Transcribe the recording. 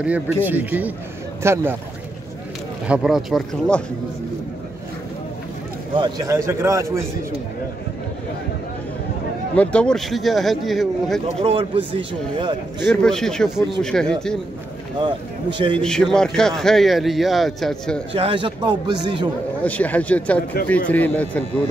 بلجيكي تاع المعقول. الهبره تبارك الله. شي حاجة كرات والزيتون. ما تدورش ليا هذه وهذه. دبروا الزيتون غير باش يشوفوا المشاهدين. المشاهدين شي ماركة خيالية تاع شي حاجة طوب بالزيتون، شي حاجة تاع الفيترينا تنقولوا.